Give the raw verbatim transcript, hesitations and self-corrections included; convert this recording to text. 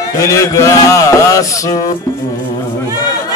Negaço.